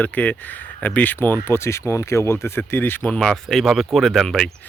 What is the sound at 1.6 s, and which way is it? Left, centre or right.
Speech, left.